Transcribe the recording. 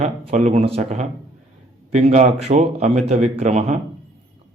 ఫల్గుణసఖః పింగాక్షో అమిత విక్రమః.